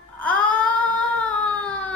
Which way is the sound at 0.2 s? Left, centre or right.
Centre.